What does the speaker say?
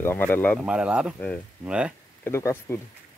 Amarelado. Amarelado? É. Não é? Cadê o cascudo?